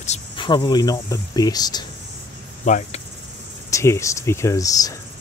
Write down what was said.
It's probably not the best, like, test because